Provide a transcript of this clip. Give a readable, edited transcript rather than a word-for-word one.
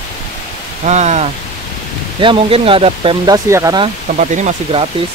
Nah, ya mungkin nggak ada Pemda sih ya, karena tempat ini masih gratis.